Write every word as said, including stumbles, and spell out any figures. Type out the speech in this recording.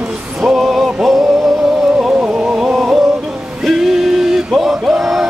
Свободу і покажемо.